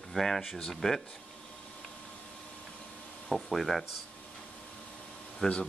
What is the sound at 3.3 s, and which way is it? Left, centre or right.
Speech, centre.